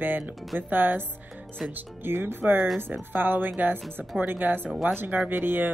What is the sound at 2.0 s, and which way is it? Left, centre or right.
A woman's voice, right.